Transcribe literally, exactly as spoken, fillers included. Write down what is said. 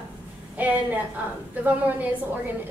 And um, the vomeronasal organ.